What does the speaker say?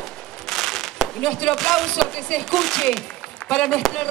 Y nuestro aplauso que se escuche para nuestra